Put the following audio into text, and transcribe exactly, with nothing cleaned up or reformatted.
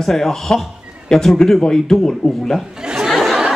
Säger jaha, jag trodde du var Idol-Ola.